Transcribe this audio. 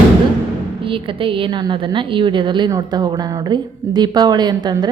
ಈ ಕತೆ ಏನು ಅನ್ನೋದನ್ನು ಈ ವಿಡಿಯೋದಲ್ಲಿ ನೋಡ್ತಾ ಹೋಗೋಣ ನೋಡ್ರಿ. ದೀಪಾವಳಿ ಅಂತಂದರೆ.